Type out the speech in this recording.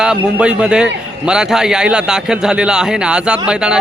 मुंबईमध्ये मराठा यायला दाखल झालेला आहे आणि आझाद मैदाना.